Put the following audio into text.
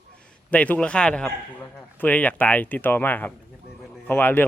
ได้ทุกราคานะครับ ทุกราคา ผู้ใดอยากตายติดต่อมาครับ เฮ็ดได้เบิดเลย เพราะว่าเรื่อง